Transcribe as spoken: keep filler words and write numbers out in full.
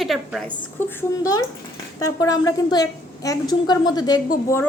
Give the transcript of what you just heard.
এটার প্রাইস খুব সুন্দর। তারপর আমরা কিন্তু এক এক ঝুমকার মধ্যে দেখব বড়।